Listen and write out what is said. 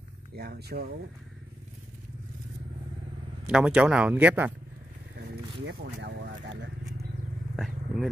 Dạ, hồi xưa uống. Đâu mấy chỗ nào anh ghép đó anh? Ghép ngoài đầu cành. Đây, những cái.